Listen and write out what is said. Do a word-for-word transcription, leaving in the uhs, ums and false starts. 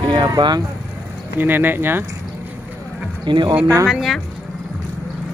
Ini abang, ini neneknya, ini omnya. Ini pamannya.